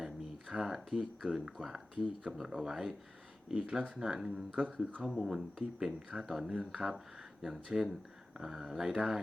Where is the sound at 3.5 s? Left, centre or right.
Right.